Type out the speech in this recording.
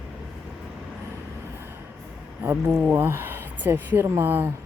Або ця фірма.